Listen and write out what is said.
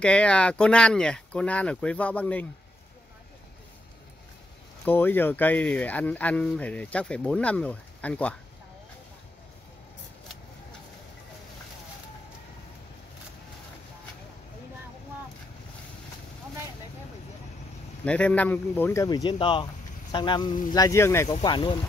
Cái Conan nhỉ, Conan ở Quế Võ, Bắc Ninh. Cô ấy giờ cây thì phải ăn phải chắc phải 4 năm rồi, ăn quả. Lấy thêm 5 4 cây bưởi diễn to. Sang năm la riêng này có quả luôn.